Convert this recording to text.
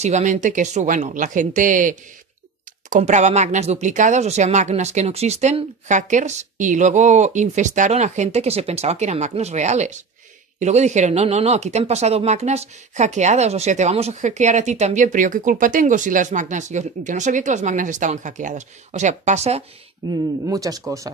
Masivamente, que eso, bueno, la gente compraba magnas duplicadas, o sea, magnas que no existen, hackers, y luego infestaron a gente que se pensaba que eran magnas reales. Y luego dijeron: "No, no, no, aquí te han pasado magnas hackeadas, o sea, te vamos a hackear a ti también", pero yo qué culpa tengo si las magnas, yo no sabía que las magnas estaban hackeadas. O sea, pasa muchas cosas.